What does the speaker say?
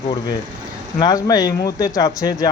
করবে। নাজমা এই মুহূর্তে চাচ্ছে যে।